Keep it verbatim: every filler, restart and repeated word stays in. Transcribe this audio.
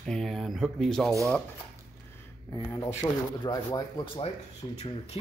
And hook these all up. And I'll show you what the drive light looks like. So you turn your key.